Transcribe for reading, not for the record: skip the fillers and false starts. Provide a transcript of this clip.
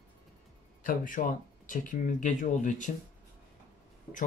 Tabii şu an çekimimiz gece olduğu için çok